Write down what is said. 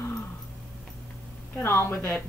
Get on with it.